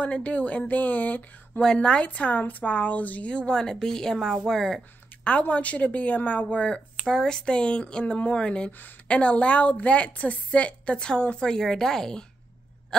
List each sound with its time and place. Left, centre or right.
0.0 s a woman's voice: left
1.6 s a woman's voice: centre
5.2 s a woman's voice: left
7.1 s a woman's voice: centre